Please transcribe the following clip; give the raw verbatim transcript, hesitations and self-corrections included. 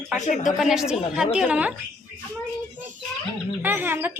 পাখির দোকানে আসছি। হাত দিও না মা। হ্যাঁ হ্যাঁ আমরা।